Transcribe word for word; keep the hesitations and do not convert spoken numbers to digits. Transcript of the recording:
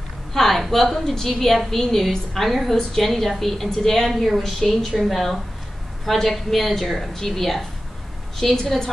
Hi, welcome to G V F V News. I'm your host, Jenny Duffy, and today I'm here with Shane Trimble, Project Manager of G V F. Shane's gonna talk